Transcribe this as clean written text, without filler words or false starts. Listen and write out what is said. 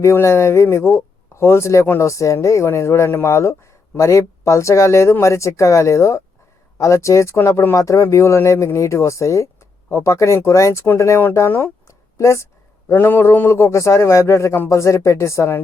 భీములు అనేవి మీకు హోల్స్ లేకుండా వస్తాయండి. ఇగో నేను చూడండి, మాలు మరీ పల్చగా లేదు, మరీ చిక్కగా లేదు. అలా చేసుకున్నప్పుడు మాత్రమే భీములు అనేవి మీకు నీట్గా వస్తాయి. ఒక పక్క నేను కురాయించుకుంటూనే ఉంటాను, ప్లస్ 2-3 రూములకు ఒకసారి వైబ్రేటర్ కంపల్సరీ పెట్టిస్తానండి.